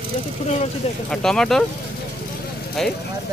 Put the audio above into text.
ଆଉ ଟମାଟର ଭାଇ?